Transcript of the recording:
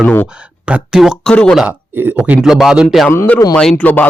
ప్రతి ఒక్కరు కూడా ఒక ఇంట్లో బాధ ఉంటే అందరూ మా ఇంట్లో బాధ.